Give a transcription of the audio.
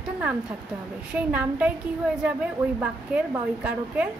একটা নাম থাকতে হবে। সেই নামটাই কি হয়ে যাবে? ওই বাক্যের বা ওই কারকের।